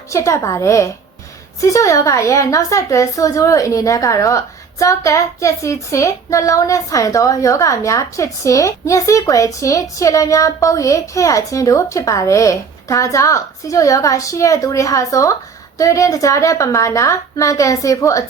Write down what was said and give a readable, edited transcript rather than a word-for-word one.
ဖြစ်တတ်ပါတယ်။ဆီးချိုရောဂါရဲ့နောက်ဆက်တွဲဆိုးကျိုးတွေအနေနဲ့ကတော့ကျောက်ကပ်ပျက်စီးခြင်းနှလုံးနဲ့ဆိုင်သောရောဂါများဖြစ်ခြင်းမျက်စိကွယ်ခြင်းခြေလက်များပုပ်ရဖြစ်ရခြင်းတို့ဖြစ်ပါတယ်။ဒါကြောင့်ဆီးချိုရောဂါရှိတဲ့သူတွေဟာဆိုသွေးတွင်းသကြားတဲ့ပမာဏမှန်ကန်စေဖို့။